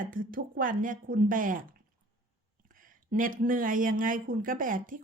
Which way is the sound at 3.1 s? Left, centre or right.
Right.